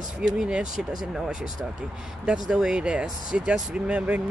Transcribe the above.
Few minutes, she doesn't know what she's talking. That's the way it is. She just remember.